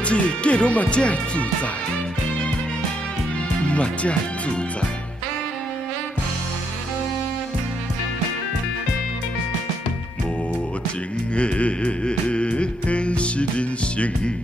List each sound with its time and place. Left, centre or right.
0.0 s speech: left
3.6 s speech: left
11.3 s music: left